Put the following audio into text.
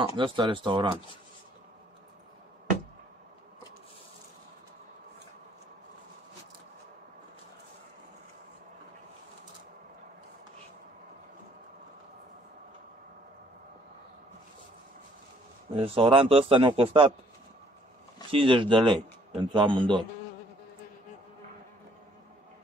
Ăsta restaurant. Restaurantul ăsta ne-a costat 50 de lei pentru amândoi.